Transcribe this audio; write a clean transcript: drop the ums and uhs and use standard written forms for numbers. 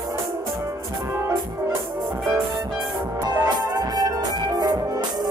(no speech)